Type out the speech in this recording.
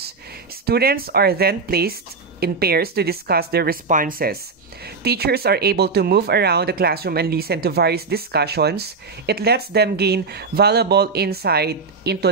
Students are then placed in pairs to discuss their responses. Teachers are able to move around the classroom and listen to various discussions. It lets them gain valuable insight into